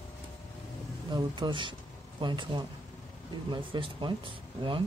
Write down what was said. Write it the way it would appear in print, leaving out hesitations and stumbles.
That will touch point 1. This is my first point, 1.